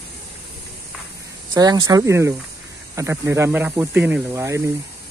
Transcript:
Saya yang salut ini loh, ada bendera merah putih ini loh. Wah, ini.